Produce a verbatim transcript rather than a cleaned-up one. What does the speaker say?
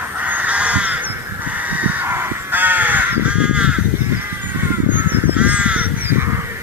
(no speech)